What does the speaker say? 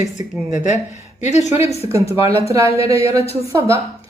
Eksikliğinde de. Bir de şöyle bir sıkıntı var. Laterallere yer açılsa da